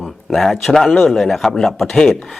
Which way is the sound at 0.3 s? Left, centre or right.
Centre.